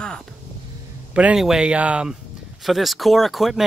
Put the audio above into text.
But anyway, for this core equipment.